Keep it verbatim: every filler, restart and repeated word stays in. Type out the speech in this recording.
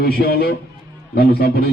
విషయంలో నన్ను సంప్రదించారు.